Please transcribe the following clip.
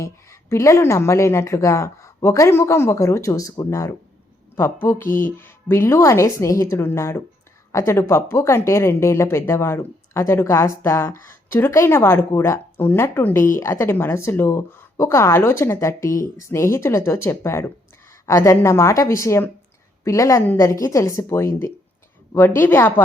పిల్లలు నమ్మలేనట్లుగా ఒకరి ముఖం ఒకరు చూసుకున్నారు. పప్పుకి బిల్లు అనే స్నేహితుడున్నాడు. అతడు పప్పు కంటే 2 ఏళ్ల పెద్దవాడు. అతడు కాస్త చురుకైన వాడు కూడా. ఉన్నట్టుండి అతడి మనసులో ఒక ఆలోచన తట్టి స్నేహితులతో చెప్పాడు. అదన్నమాట విషయం పిల్లలందరికీ తెలిసిపోయింది. వడ్డీ వ్యాపారం.